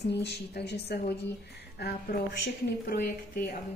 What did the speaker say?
Těsnější, takže se hodí pro všechny projekty, aby